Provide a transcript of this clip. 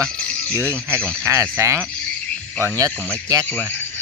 Dưới thấy còn khá là sáng, còn nhớt còn mới chát luôn.